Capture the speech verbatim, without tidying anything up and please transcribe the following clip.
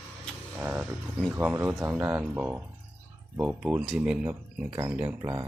อ่ามีความรู้ทางด้านบ่อ บ่อปูนซีเมนต์ครับในการเลี้ยงปลา